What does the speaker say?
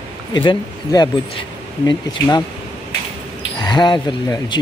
إذن لابد من إتمام هذا.